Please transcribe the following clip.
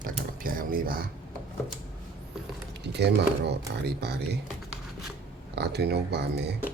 ဒါကတော့အပြာရောင်လေးပါ။ဒီထဲမှာတော့ဒါတွေပါတယ်အားသွင်းတော့ပါမယ်။